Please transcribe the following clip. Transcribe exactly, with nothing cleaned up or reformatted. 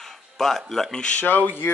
But let me show you.